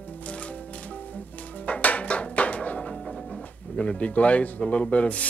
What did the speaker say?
We're going to deglaze with a little bit of